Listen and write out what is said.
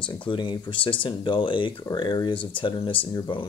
Including a persistent dull ache or areas of tenderness in your bones.